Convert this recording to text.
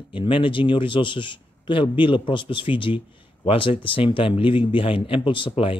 in managing your resources to help build a prosperous Fiji, whilst at the same time leaving behind ample supply